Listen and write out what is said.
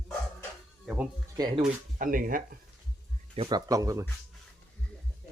เดี๋ยวผมแกะให้ดูอีกอันหนึ่งฮะ เดี๋ยวปรับกล้องไปหน่อย